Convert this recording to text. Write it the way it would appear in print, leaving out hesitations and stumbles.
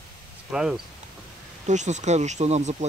Справился? Точно скажут, что нам заплатили.